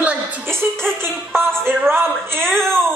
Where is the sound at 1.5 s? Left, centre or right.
Right.